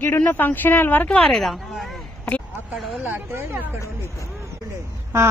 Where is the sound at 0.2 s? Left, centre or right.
Left.